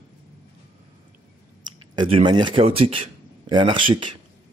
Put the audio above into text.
Et d'une manière chaotique et anarchique.